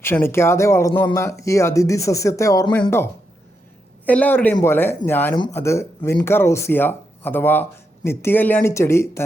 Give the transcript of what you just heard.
ക്ഷണിക്കാതെ വളർന്നു വന്ന ഈ അതിഥി സസ്യത്തെ ഓർമ്മയുണ്ടോ? എല്ലാവരുടെയും പോലെ ഞാനും അത് വിൻക റോസിയ അഥവാ നിത്യകല്യാണി ചെടി.